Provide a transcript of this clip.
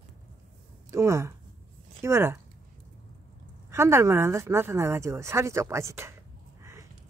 뚱아, 이봐라. 한 달만 안 나타나가지고 살이 쪽 빠지다.